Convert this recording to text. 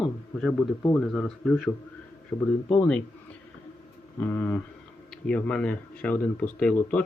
Вже буде повне, зараз включу, що буде він повний. Є в мене ще один пустий лоточок.